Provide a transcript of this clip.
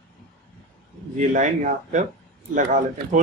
ये लाइन यहाँ पे लगा लेते हैं। थोड़ी।